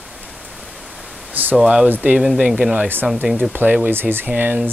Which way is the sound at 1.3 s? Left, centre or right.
Right.